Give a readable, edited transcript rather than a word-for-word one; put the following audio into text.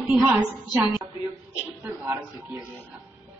इतिहास जाने। प्रयोग उत्तर भारत से किया गया था।